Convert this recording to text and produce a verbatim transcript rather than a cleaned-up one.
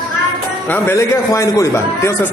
হা, বেলেগে সহায় নকৰিবা, তেওঁ।